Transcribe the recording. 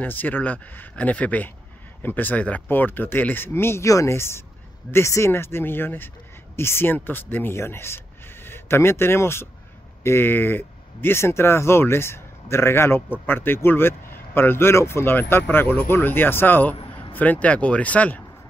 Financiero la ANFP, empresas de transporte, hoteles, millones, decenas de millones y cientos de millones. También tenemos 10 entradas dobles de regalo por parte de Coolbet para el duelo fundamental para Colo Colo el día sábado frente a Cobresal.